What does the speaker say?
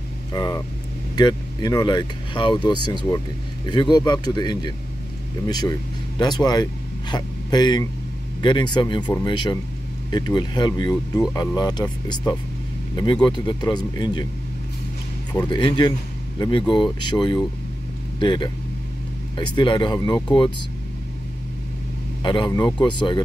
Get, you know, like how those things working. If you go back to the engine, let me show you. That's why paying, getting some information, it will help you do a lot of stuff. Let me go to the engine. For the engine, let me go show you data. I don't have no codes. I don't have no codes, so I got.